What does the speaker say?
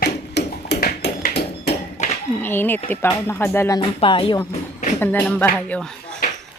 Ang init, di pa ako nakadala ng payong. Ang ganda ng bahay, oh.